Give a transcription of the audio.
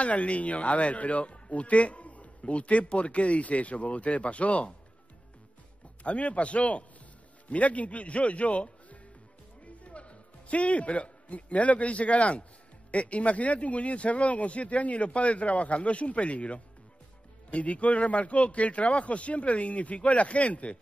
Al niño. A ver, pero usted ¿por qué dice eso? ¿Porque a usted le pasó? A mí me pasó. Mirá que incluso yo. Sí, pero mirá lo que dice Galán. Imagínate un gurí encerrado con 7 años y los padres trabajando. Es un peligro. Indicó y remarcó que el trabajo siempre dignificó a la gente.